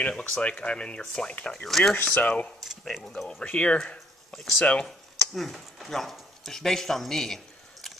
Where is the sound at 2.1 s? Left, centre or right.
Left.